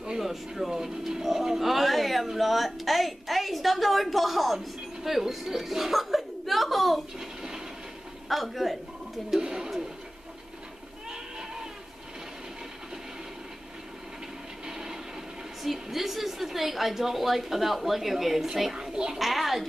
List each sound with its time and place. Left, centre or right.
0.2 s a woman's voice: centre
7.2 s a sound: centre
8.3 s a woman's voice: centre
9.4 s speech: centre
11.1 s goat: centre
14.7 s train: centre
15.6 s a woman's voice: centre